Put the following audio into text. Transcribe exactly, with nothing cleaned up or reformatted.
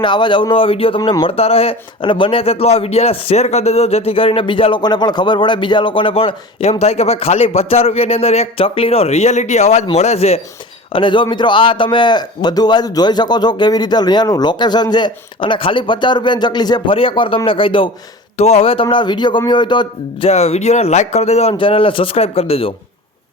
આવા જ અવનવા વિડીયો તમને મળતા રહે અને બને તેટલો આ વિડીયોને શેર કરી દેજો, જેથી કરીને બીજા લોકોને પણ ખબર પડે, બીજા લોકોને પણ એમ થાય કે ભાઈ, ખાલી પચાસ રૂપિયાની અંદર એક ચકલીનો રિયાલિટી અવાજ મળે છે. અને જો મિત્રો, આ તમે બધું બાજુ જોઈ શકો છો કેવી રીતે અહીંયાનું લોકેશન છે અને ખાલી પચાસ રૂપિયાની ચકલી છે. ફરી એકવાર તમને કહી દઉં તો હવે તમને આ વિડીયો ગમ્યો હોય તો વિડીયોને લાઇક કરી દેજો અને ચેનલને સબસ્ક્રાઈબ કરી દેજો.